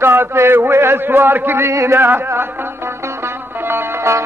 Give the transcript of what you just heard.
قاطي واسوار كرينا.